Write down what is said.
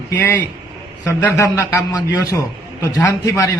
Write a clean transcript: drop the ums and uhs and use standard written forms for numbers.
ક્યાંય સરદારધામના કામમાં ગયો છો તો જાનથી મારી.